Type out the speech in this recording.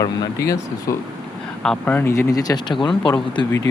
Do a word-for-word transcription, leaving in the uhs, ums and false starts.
পারবো না, ঠিক আছে? সো আপনারা নিজে নিজে চেষ্টা করুন। পরবর্তী ভিডিও।